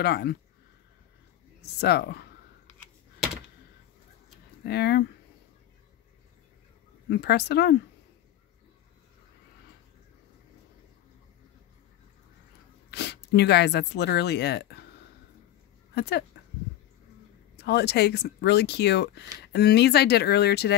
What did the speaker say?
It on. So there, and press it on. And you guys, that's literally it. That's it. That's all it takes. Really cute. And then these I did earlier today.